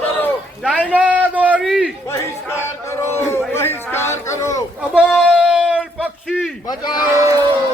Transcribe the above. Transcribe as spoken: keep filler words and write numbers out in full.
China દોરી બહિષ્કાર કરો, બહિષ્કાર કરો. અબોલ પક્ષી બચાવો.